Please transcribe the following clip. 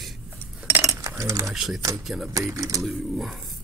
I am actually thinking a baby blue.